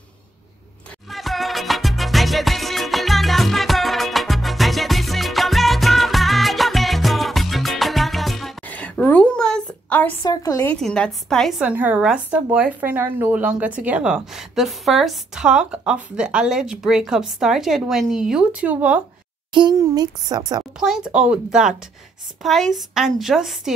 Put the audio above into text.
My birth. I said this is the land of my birth. I said this is Jamaica, my Jamaica, the land of my Rumors are circulating that Spice and her Rasta boyfriend are no longer together. The first talk of the alleged breakup started when YouTuber King Mixup pointed out that Spice and Justin